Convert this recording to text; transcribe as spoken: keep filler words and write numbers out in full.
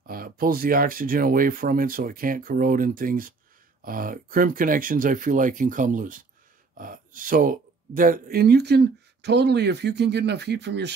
Uh, pulls the oxygen away from it so it can't corrode and things. Uh, crimp connections, I feel like, can come loose. Uh, so that, and you can totally, if you can get enough heat from your